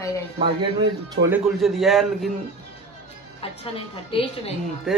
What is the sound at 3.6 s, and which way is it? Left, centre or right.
Speech, centre.